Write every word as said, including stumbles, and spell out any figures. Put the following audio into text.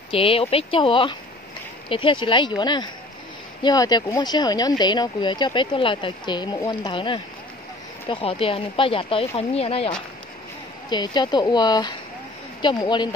Chế ô bé châu á, chế theo chỉ lấy vô nè. Giờ thì cũng một sẽ hỏi nhân để nó cũng cho bé tôi là tờ chế một ôn thở nè, cho họ tiền mình bao giờ tới khó nhiều nè nhở, chế cho tôi cho một lên.